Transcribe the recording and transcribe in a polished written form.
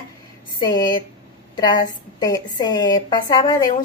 Se pasaba de un